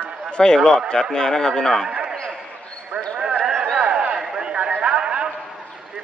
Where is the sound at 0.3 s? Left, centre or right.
Centre.